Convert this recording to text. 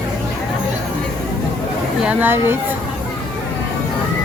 Я навіть.